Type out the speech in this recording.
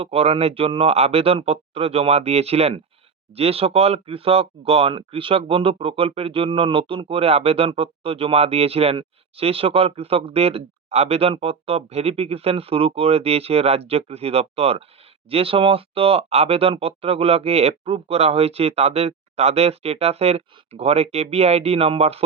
করণের জন্য আবেদনপত্র জমা দিয়েছিলেন, যে সকল কৃষকগণ কৃষক বন্ধু প্রকল্পের জন্য নতুন করে আবেদনপত্র জমা দিয়েছিলেন, সেই সকল কৃষকদের আবেদনপত্র ভেরিফিকেশন শুরু করে দিয়েছে রাজ্য কৃষি দপ্তর। যে সমস্ত আবেদনপত্রগুলোকে অ্যাপ্রুভ করা হয়েছে, তাদের তাদের স্ট্যাটাসের ঘরে কেবিআইডি নাম্বার।